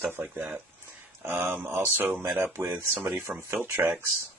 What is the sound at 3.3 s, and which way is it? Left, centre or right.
Speech, right.